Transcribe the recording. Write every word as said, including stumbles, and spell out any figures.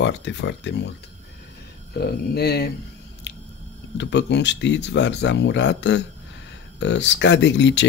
Foarte, foarte mult. Ne, după cum știți, varza murată scade glicemia.